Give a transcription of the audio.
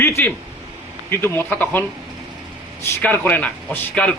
Team. কিন্তু মথা তখন স্বীকার করে না, অস্বীকার।